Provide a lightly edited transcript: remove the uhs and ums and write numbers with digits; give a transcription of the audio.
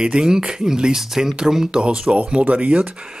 Wedding im Liszt-Zentrum, da hast du auch moderiert.